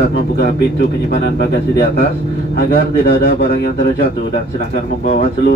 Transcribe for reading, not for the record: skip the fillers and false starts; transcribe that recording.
Membuka pintu penyimpanan bagasi di atas agar tidak ada barang yang terjatuh dan silakan membawa seluruh.